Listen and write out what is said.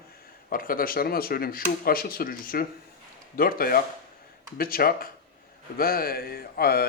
Arkadaşlarıma söyleyeyim, şu kaşık sürücüsü, dört ayak, bıçak ve